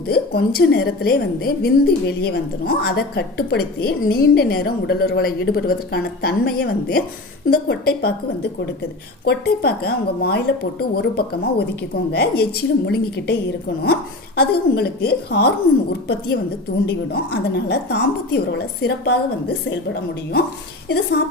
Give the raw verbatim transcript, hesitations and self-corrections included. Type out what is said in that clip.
கொஞ்ச நேரத்திலே வந்து விந்து வெளியே வந்துடும். அதை கட்டுப்படுத்தி நீண்ட நேரம் உடலுறவில் ஈடுபடுவதற்கான தன்மையை வந்து இந்த கொட்டைப்பாக்கு வந்து கொடுக்குது. கொட்டைப்பாக்கை அவங்க வாயில் போட்டு ஒரு பக்கமாக ஒதுக்கிக்கோங்க. எச்சில் முழுங்கிக்கிட்டே இருக்கணும். அது உங்களுக்கு ஹார்மோன் உற்பத்தியை வந்து தூண்டிவிடும். அதனால் தாம்பத்திய உறவில் சிறப்பாக வந்து செயல்பட முடியும். இதை சாப்பிட.